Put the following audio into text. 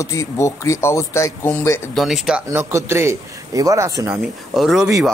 বক্রী অবস্থায় কুম্ভে ধনিষ্ঠা নক্ষত্রে। এবার আসুন আমি রবিবার।